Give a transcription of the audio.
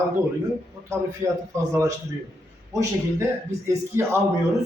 Halde oluyor. O tabii fiyatı fazlalaştırıyor. O şekilde biz eskiyi almıyoruz.